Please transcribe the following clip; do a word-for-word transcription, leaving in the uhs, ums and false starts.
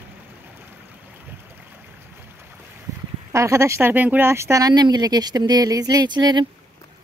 Arkadaşlar ben Gülaş'tan annemgile geçtim değerli izleyicilerim.